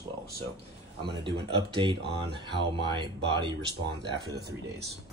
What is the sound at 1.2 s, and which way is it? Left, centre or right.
Speech, centre.